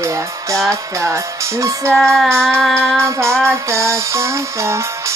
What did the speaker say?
Tak, tak, tak, tak, tak, tak.